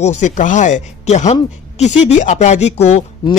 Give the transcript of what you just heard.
से कहा है कि हम किसी भी अपराधी को।